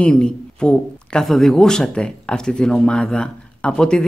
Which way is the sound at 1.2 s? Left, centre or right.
Centre.